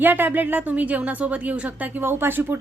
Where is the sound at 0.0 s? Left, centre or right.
Right.